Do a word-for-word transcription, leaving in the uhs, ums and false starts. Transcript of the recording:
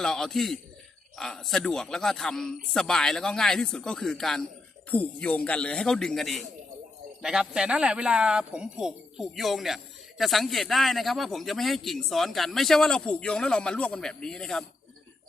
เราเอาที่ อ่าสะดวกแล้วก็ทำสบายแล้วก็ง่ายที่สุดก็คือการผูกโยงกันเลยให้เขาดึงกันเอง นะครับ แต่นั่นแหละเวลาผมผูกผูกโยงเนี่ยจะสังเกตได้นะครับว่าผมจะไม่ให้กิ่งซ้อนกัน ไม่ใช่ว่าเราผูกโยงแล้วเรามาลวกกันแบบนี้นะครับ